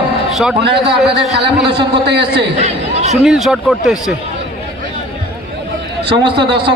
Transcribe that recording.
Shot. ওনারা তো আপনাদের খেলা প্রদর্শন করতে এসছে। সুনীল শট করতে এসছে। সমস্ত দর্শক।